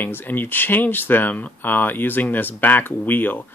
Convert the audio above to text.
And you change them using this back wheel.